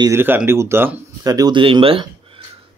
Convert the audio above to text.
രീതിയിൽ current കുത്തുക. Current കുത്തി കഴിയുമ്പോൾ